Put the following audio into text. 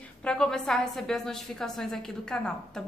para começar a receber as notificações aqui do canal, tá bom?